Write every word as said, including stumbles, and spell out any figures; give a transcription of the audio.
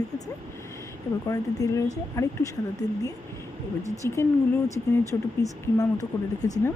রেখেছে। এবার কড়াইতে তেল রয়েছে, আরেকটু সাদা তেল দিয়ে এবার যে চিকেনগুলো, চিকেনের ছোটো পিস কিমা মতো করে রেখেছিলাম।